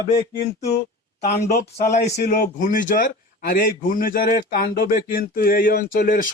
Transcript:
কিন্তু তাণ্ডব চালাইছিল ঘূর্ণিঝড়, আর এই ঘূর্ণিঝড়ের তাণ্ডবে কিন্তু এই অঞ্চলের।